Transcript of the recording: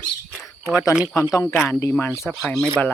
เพราะว่าตอนนี้ความต้องการ demand supply ไม่ balance.